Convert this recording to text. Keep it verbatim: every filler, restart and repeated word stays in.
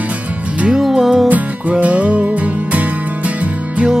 You won't grow. You'll